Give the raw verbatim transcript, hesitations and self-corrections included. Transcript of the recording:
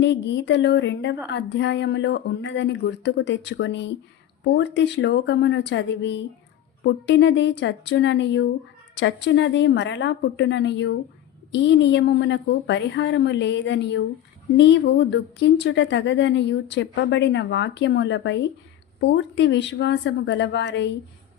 గీతలో రెండవ అధ్యాయములో ఉన్నదని గుర్తుకు తెచ్చుకొని పూర్తి శ్లోకమును చదివి, పుట్టినది చచ్చుననియు చచ్చునది మరలా పుట్టుననియు ఈ నియమమునకు పరిహారము లేదనియు నీవు దుఃఖించుట తగదనియు చెప్పబడిన వాక్యములపై పూర్తి విశ్వాసము గలవారై.